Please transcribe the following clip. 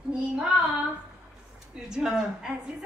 نیما. جانم. عزیز.